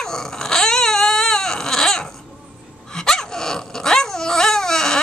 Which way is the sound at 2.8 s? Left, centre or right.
Centre.